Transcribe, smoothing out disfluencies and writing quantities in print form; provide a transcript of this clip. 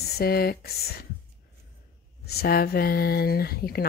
6, 7. You can